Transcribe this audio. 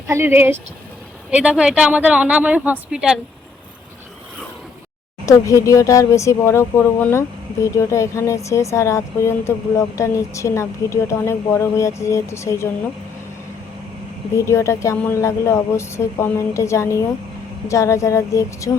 খালি রেস্ট। এই দেখো, এটা আমাদের অনাময় হসপিটাল। তো ভিডিওটা আর বেশি বড় করব না, ভিডিওটা এখানে শেষ। আর রাত পর্যন্ত ব্লগটা নিচ্ছি না, ভিডিওটা অনেক বড় হয়ে যাচ্ছে যেহেতু, সেই জন্য। ভিডিওটা কেমন লাগলো অবশ্যই কমেন্টে জানিও, যারা যারা দেখছো।